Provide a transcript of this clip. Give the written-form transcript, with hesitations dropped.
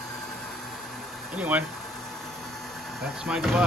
Anyway, that's my device.